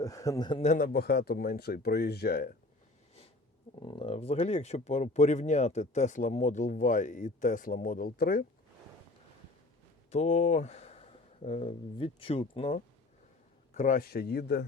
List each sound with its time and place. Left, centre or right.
0.0 s a man's voice: centre
0.7 s speech: left
3.8 s speech: centre; by 8.4 s left
10.1 s speech: left